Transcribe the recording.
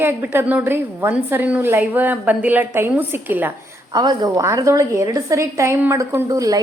ಆಗ್ಬಿಟ್ಟದ ನೋಡ್ರಿ. ಒಂದ್ ಸರಿನೂ ಲೈವ್ ಬಂದಿಲ್ಲ, ಟೈಮು ಸಿಕ್ಕಿಲ್ಲ. ಅವಾಗ ವಾರದೊಳಗೆ ಎರಡು ಸರಿ ಟೈಮ್ ಮಾಡಿಕೊಂಡು ಲೈವ್.